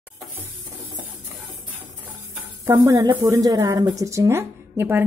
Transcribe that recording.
கம்பு நல்லா பொரிஞ்சு வர ஆரம்பிச்சிருச்சுங்க. இங்கே பாருங்க.